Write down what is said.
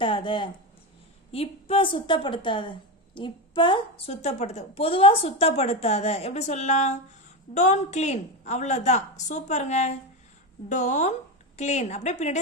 இப்போ சுத்தப்படுத்தாத, இப்போ சுத்தப்படுத்த, பொதுவாக சுத்தப்படுத்தாத எப்படி சொல்லலாம்? Don't clean. அவ்வளோதான். சூப்பருங்க. Don't clean அப்படியே பின்னாடி.